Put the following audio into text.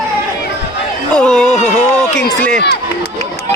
ও হো, কিংসলে।